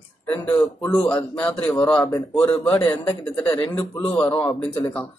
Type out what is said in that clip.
ரெண்டு புழு அது மாதிரி வரும் அப்படின்னு. ஒரு பேர்டு இருந்தா கிட்டத்தட்ட 2 புழு வரும் அப்படின்னு சொல்லியிருக்காங்க.